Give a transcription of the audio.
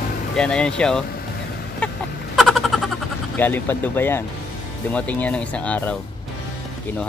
Yan, ayan siya oh. Galing pa Dubai yan. Dumating yan ng isang araw. Kinuha.